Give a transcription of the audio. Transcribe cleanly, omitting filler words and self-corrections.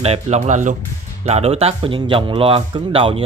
Đẹp long lanh luôn. Là đối tác với những dòng loa cứng đầu như.